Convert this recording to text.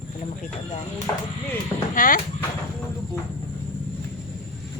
Wala makita guys. Lumulubog na eh. Ha? Lumulubog.